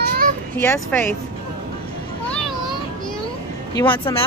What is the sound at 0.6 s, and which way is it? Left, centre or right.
Speech, centre.